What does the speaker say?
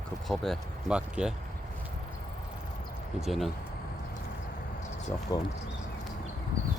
그 법에 맞게 이제는 조금.